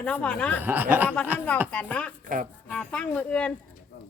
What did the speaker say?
เนาะพ่อเนาะแต่ว่าบ่ท่านเว้ากันเนาะ ครับ ฟังมืออื่น